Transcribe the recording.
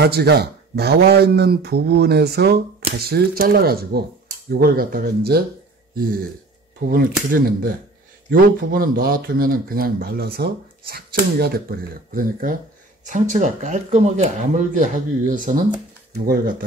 가지가 나와 있는 부분에서 다시 잘라 가지고 이걸 갖다가 이제 이 부분을 줄이는데, 이 부분은 놔두면은 그냥 말라서 삭정이가 돼버려요. 그러니까 상처가 깔끔하게 아물게 하기 위해서는 이걸 갖다가.